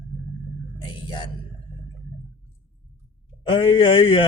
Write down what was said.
Ayan. Ay, ay, ay.